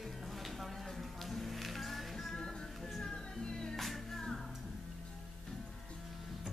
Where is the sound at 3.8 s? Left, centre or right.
Centre.